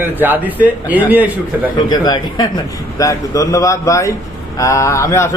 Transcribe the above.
যা দিছে এই নিয়ে সুখে থাকেন। সুখে থাকেন। যাক, ধন্যবাদ ভাই। আমি আসলে।